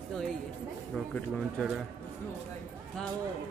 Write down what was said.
Rocket launcher है।